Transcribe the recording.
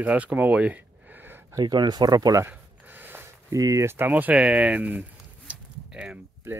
Fijaros cómo voy ahí con el forro polar. Y estamos en